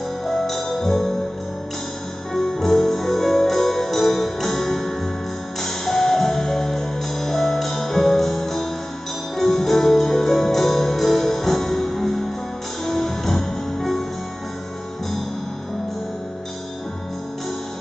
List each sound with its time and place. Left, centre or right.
0.3 s music: centre
2.3 s music: centre